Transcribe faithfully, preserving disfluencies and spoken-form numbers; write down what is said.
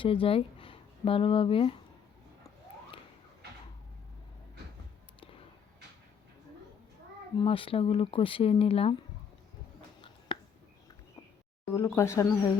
যায় ভালোভাবে। মশলাগুলো কষিয়ে নিলাম। এগুলো কষানো হয়ে।